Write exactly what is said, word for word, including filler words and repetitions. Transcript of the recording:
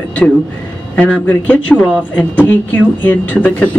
To, and I'm going to get you off and take you into the cathedral.